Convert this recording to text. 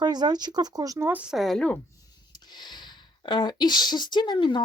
І зайчика в кожну оселю. Із шести номінацій.